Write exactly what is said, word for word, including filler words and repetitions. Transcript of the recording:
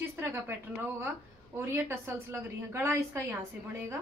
इस तरह का पैटर्न होगा और ये टसल्स लग रही है। गला इसका यहाँ से बनेगा।